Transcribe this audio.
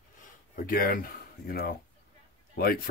Again, you know, light.